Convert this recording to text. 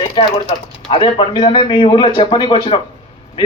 టెంకాయ కొడతారు. అదే పని మీదనే మీ ఊర్లో చెప్పనీకి వచ్చినాం.